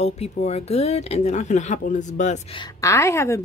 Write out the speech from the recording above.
Hope people are good, and then I'm gonna hop on this bus. I haven't